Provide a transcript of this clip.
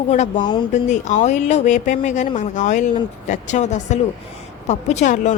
కూడా బాగుంటుంది. ఆయిల్లో వేపేమే కానీ మనకు ఆయిల్ టచ్ అవ్వదు అసలు. పప్పుచారులో.